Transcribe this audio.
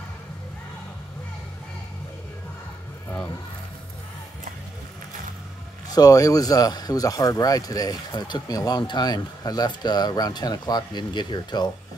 So it was a hard ride today. It took me a long time. I left around 10 o'clock and didn't get here till